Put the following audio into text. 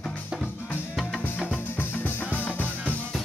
(no speech)